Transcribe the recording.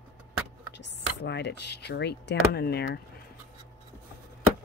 Just slide it straight down in there.